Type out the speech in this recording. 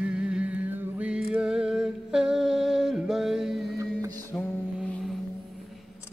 Kyrie eleison.